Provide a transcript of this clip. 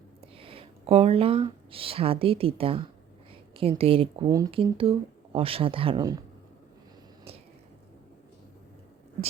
করলা স্বাদে তিতা, কিন্তু এর গুণ কিন্তু অসাধারণ।